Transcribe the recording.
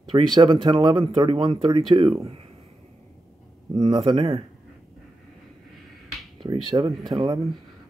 3, 7, 10, 11, 31, 32. Nothing there. 3, 7, 10, 11.